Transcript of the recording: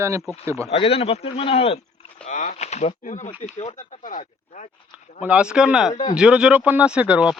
आणि फुगते पण. अगे जाना बसतेच म्हणा हळद. मग आज कर ना, 0050 हे कर.